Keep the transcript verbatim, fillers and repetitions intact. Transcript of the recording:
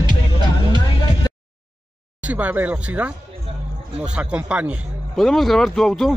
Máxima velocidad nos acompañe. ¿Podemos grabar tu auto?